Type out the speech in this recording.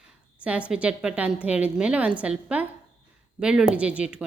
ಸಾಸಿವೆ ಚಟ್ಪಟ ಅಂತ ಹೇಳಿದ ಮೇಲೆ ಒಂದು ಸ್ವಲ್ಪ ಬೆಳ್ಳುಳ್ಳಿ ಜಜ್ಜಿ ಇಟ್ಕೊಂಡು.